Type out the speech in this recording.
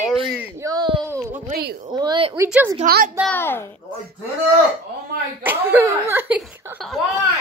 Yo, wait, what? We just got that. No, I didn't. Oh my god. Oh my god. Why?